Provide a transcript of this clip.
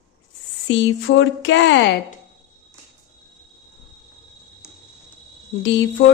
C for cat. D for